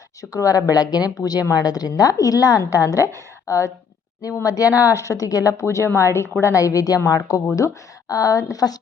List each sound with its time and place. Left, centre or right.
0.2 s a woman's voice: left